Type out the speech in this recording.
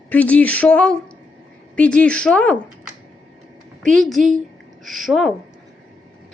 Підійшов. Підійшов. Підійшов.